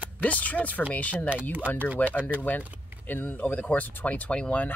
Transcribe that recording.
This transformation that you underwent in over the course of 2021,